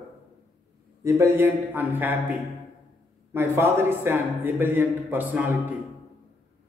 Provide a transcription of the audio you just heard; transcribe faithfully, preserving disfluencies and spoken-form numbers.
Ebullient and happy. My father is an ebullient personality.